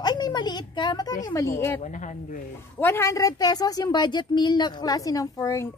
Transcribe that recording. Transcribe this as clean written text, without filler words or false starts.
Ay, may maliit ka. Magkano yung maliit? 100. 100 pesos yung budget meal na klase ng fern.